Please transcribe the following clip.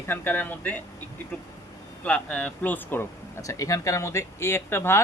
এখানকারের মধ্যে একটু ক্লোজ করো। আচ্ছা, এখানকার মধ্যে এই একটা ভাঁজ।